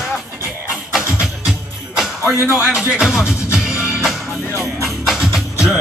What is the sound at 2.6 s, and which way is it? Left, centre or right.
Music, centre.